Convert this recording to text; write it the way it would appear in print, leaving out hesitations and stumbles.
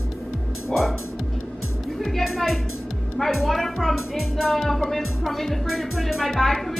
What? You could get my water from in the fridge and put it in my bag for me.